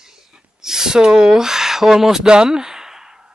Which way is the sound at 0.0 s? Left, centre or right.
Centre.